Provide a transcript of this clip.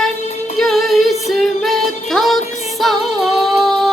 Göğsüme taksam.